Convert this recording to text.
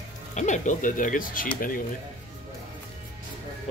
I might build that deck. It's cheap anyway.